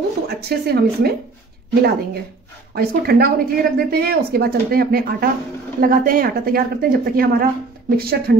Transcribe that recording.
तो अच्छे से हम इसमें मिला देंगे और इसको ठंडा होने के लिए रख देते हैं। उसके बाद चलते हैं अपने आटा लगाते हैं, आटा तैयार करते हैं। जब तक ये हमारा मिक्सचर ठंडा।